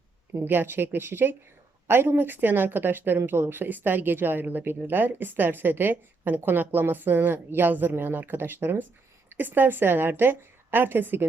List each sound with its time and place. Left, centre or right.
0.3 s speech: right